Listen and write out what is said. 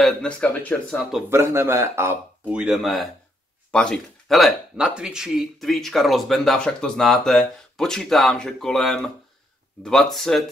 Dneska večer se na to vrhneme a půjdeme pařit. Hele, na Twitchi, Twitch Carlos Benda, však to znáte, počítám, že kolem 20.